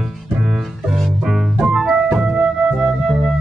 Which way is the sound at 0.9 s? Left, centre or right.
Centre.